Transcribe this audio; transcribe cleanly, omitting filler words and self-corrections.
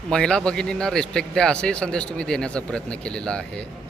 महिला भगिनींना रिस्पेक्ट द्या असाही संदेश तुम्ही देण्याचा प्रयत्न केलेला आहे.